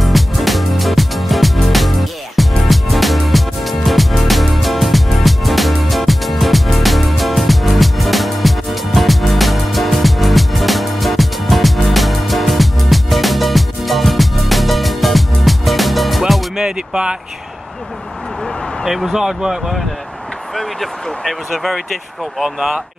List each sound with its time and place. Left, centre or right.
0.0 s music: centre
16.6 s vehicle: right
19.1 s speech: centre
20.5 s speech: centre